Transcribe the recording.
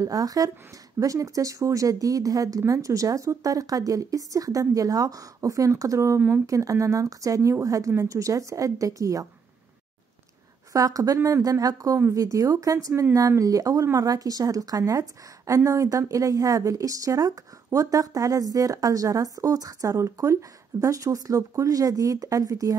الآخر باش نكتشفوا جديد هاد المنتوجات والطريقة ديال الاستخدام ديالها وفين نقدروا ممكن اننا نقتنيو هاد المنتوجات الذكية. فقبل ما نبدا معكم الفيديو كنتمنى من اللي أول مرة كيشاهد القناة انه ينضم إليها بالاشتراك والضغط على زر الجرس وتختاروا الكل باش توصلوا بكل جديد الفيديوهات.